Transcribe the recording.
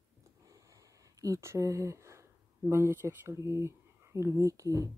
I czy będziecie chcieli filmiki.